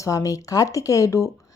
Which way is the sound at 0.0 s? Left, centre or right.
Left.